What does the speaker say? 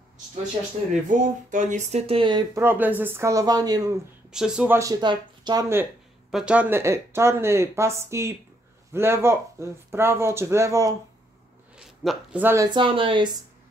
24W, to niestety problem ze skalowaniem, przesuwa się tak czarne paski w lewo, w prawo czy w lewo. No, zalecane jest.